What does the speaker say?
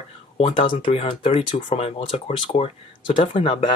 1,332 for my multi-core score. So definitely not bad.